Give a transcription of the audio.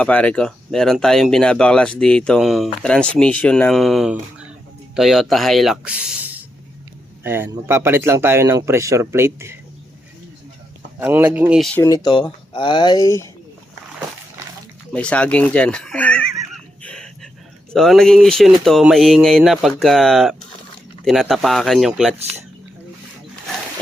Pare ko, meron tayong binabaklas ditong transmission ng Toyota Hilux. Ayan, magpapalit lang tayo ng pressure plate. Ang naging issue nito ay may saging dyan. So ang naging issue nito, maingay na pagka tinatapakan yung clutch.